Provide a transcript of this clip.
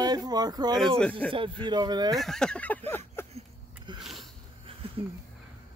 From our Corona, which is 10 feet over there.